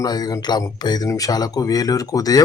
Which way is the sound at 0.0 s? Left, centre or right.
Left.